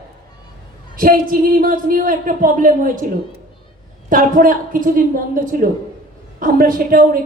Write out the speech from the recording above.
সেই চিংড়ি মাছ নিয়েও একটা প্রবলেম হয়েছিল, তারপরে কিছুদিন বন্ধ ছিল, আমরা সেটাও।